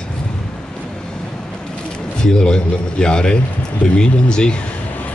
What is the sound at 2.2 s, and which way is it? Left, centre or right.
A man's voice, left.